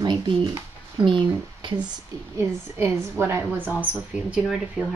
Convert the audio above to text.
Might be mean, because is what I was also feeling. Do you know where to feel her?